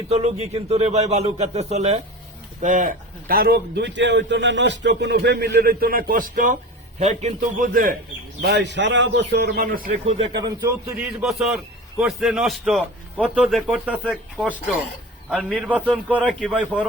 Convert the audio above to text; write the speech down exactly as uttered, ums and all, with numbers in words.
তো লুগি কিন্তু রে ভাই বালুকাতে চলে। তা কারো দুইটা হইতো না নষ্ট, কোনো ফ্যামিলির হইতো না কষ্ট। হ্যাঁ, কিন্তু বুঝে ভাই, সারা বছর মানুষ রে খুঁজে, কারণ চৌত্রিশ বছর করছে নষ্ট, কত যে করতেছে কষ্ট। আর নির্বাচন করা কি ভাই ফরজ?